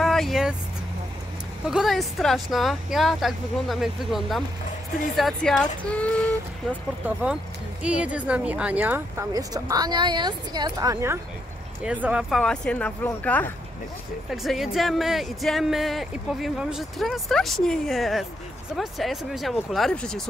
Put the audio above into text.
Pogoda jest straszna. Ja tak wyglądam, jak wyglądam. Stylizacja no sportowo. I jedzie z nami Ania. Tam jeszcze Ania jest, jest Ania. Jest, załapała się na vloga. Także jedziemy, idziemy i powiem wam, że strasznie jest. Zobaczcie, a ja sobie wzięłam okulary przeciwsłoneczne.